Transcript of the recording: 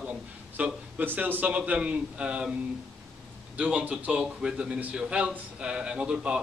One. So, but still some of them do want to talk with the Ministry of Health and other partners.